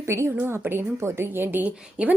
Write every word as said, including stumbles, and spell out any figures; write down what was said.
பிரியணும் அப்படின்னு போது, ஏண்டி இவன்.